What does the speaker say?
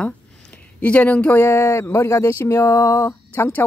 이제는 교회 머리가 되시며 장차.